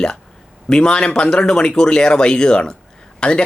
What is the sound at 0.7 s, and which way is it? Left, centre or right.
A man's voice, centre.